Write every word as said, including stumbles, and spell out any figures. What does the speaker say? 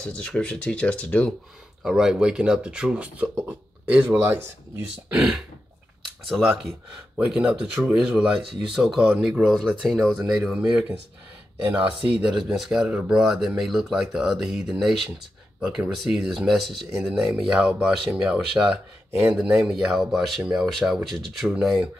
As the scripture teach us to do. All right, waking up the true Israelites, you Salaki, waking up the true Israelites, you so-called Negroes, Latinos, and Native Americans, and our seed that has been scattered abroad that may look like the other heathen nations, but can receive this message in the name of Yahweh Bashem Yahushai, and the name of Yahweh Bashem Yahushai, which is the true name.